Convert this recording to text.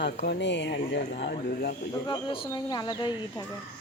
দুর্গাপূজার সময় এখানে আলাদাই থাকে।